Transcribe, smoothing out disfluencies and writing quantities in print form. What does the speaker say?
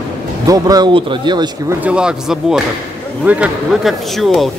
Доброе утро, девочки, вы в делах, в заботах. Вы как пчелки.